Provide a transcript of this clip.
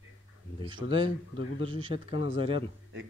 Да и що да е, да го държиш е така на зарядно. Е,